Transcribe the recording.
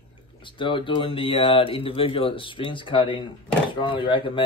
Still doing the individual strings cutting. I strongly recommend.